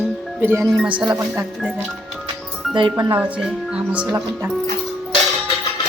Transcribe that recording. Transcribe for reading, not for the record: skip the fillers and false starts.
बिर्याणी मसाला पण टाकते त्याच्यात. दही पण लावायचे, हा मसाला पण टाकते.